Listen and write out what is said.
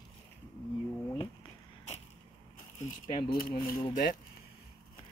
Yoink. Just bamboozle him a little bit.